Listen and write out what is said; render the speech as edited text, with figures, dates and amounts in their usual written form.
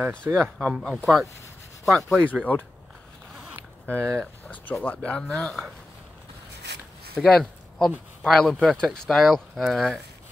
So yeah, I'm quite pleased with hood. Let's drop that down now. Again, on pile and Pertex style.